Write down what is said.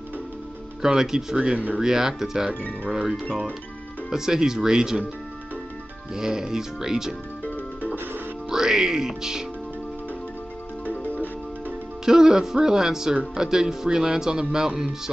Cronite keeps friggin' react attacking, or whatever you call it. Let's say he's raging. Yeah, he's raging. Rage! Kill the freelancer! How dare you freelance on the mountain?